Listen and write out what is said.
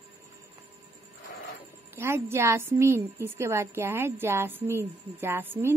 क्या है? जास्मिन। इसके बाद क्या है? जास्मिन। जास्मिन।